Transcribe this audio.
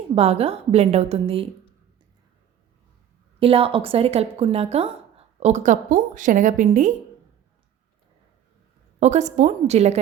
బాగా బ్లెండ్ అవుతుంది. ఇలా ఒకసారి కలుపుకున్నాక 1 కప్పు శనగపిండి, 1 స్పూన్ జీలకర్ర.